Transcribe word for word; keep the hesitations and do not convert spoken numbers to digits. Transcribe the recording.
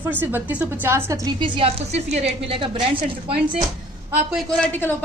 और सिर्फ बत्तीस सौ पचास का थ्री पीस, ये आपको सिर्फ ये रेट मिलेगा brand centre point से। आपको एक और आर्टिकल।